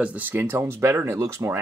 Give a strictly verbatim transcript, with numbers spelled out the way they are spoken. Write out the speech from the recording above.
the skin tone's better and it looks more